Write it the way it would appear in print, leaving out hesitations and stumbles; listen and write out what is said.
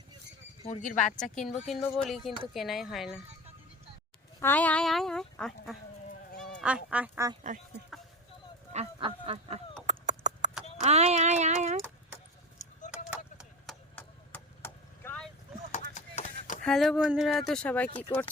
মুরগির বাচ্চা কিনবো কিনবো বলি, কিন্তু কেনাই হয় না। আয় আয় আয় আয় আয় আয় আয় আয় আয় আয় আয় আয় আয় আয় আয় আয়। হ্যালো বন্ধুরা, তো সবাই কি করছো?